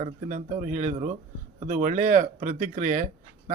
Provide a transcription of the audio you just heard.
ತರ್ತೀನಿ ಅಂತ ಅವ್ರು ಹೇಳಿದರು. ಅದು ಒಳ್ಳೆಯ ಪ್ರತಿಕ್ರಿಯೆ.